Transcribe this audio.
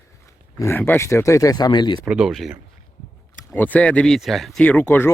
Бачите, оце той самий ліс, продовження. Оце, дивіться, ці рукожопи.